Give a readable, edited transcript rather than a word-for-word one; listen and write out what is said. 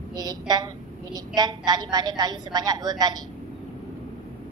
Lilitkan tali pada kayu sebanyak dua kali.